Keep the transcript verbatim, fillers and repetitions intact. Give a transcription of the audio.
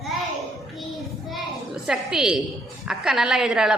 சக்தி அக்கா நல்லா எழுதுறாளா?